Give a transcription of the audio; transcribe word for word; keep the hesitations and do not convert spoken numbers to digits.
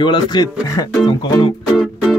Yo la street, c'est encore nous.